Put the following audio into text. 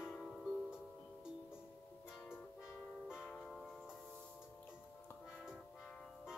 (no speech)